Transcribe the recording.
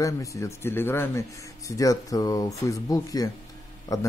Сидят в Телеграме, сидят в Фейсбуке.